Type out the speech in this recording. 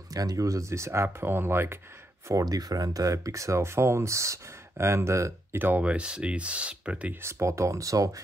And uses this app on like 4 different Pixel phones, and it always is pretty spot on. So